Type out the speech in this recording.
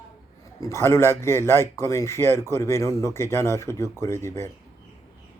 ভালো লাগলে like, comment, share করবেন, অন্যকে জানার সুযোগ করে দিবেন।